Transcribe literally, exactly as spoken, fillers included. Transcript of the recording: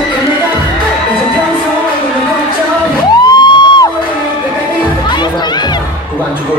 내가 이제 평소에도 내 걱정.